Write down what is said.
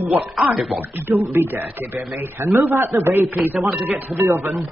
What I want. Don't be dirty, Billy. And move out the way, please. I want to get to the oven.